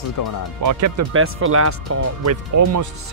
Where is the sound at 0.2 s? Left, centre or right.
Left.